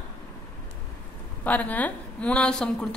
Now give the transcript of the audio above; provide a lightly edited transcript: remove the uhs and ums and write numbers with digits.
பாருங்கள், மூணாவது சம் கொடுத்து.